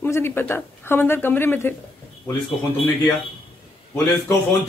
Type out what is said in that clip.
मुझे नहीं पता, हम अंदर कमरे में थे। पुलिस को फोन तुमने किया? पुलिस को फोन।